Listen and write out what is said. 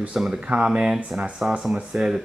Some of the comments, and I saw someone said that